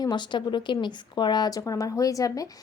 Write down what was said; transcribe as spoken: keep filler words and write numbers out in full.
মশলাগুলোকে মিক্স করা যখন আমার হয়ে যাবে।